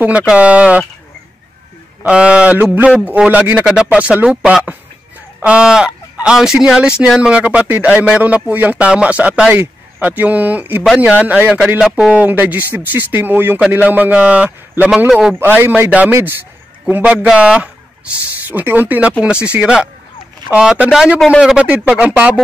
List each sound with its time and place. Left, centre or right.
0.0 s a man's voice: centre
2.0 s a man's voice: centre
11.8 s speech: centre
12.1 s speech: centre
15.0 s a man's voice: centre
15.3 s a man's voice: right
16.9 s a man's voice: centre